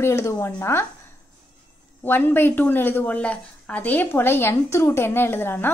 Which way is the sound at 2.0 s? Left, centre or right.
Left.